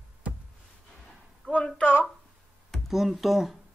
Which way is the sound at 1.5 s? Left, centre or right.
Left.